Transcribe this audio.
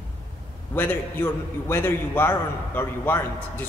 Whether you are or you aren't.